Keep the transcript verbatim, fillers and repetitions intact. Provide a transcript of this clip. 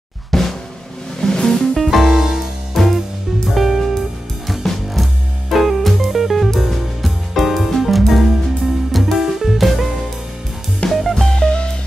(no speech)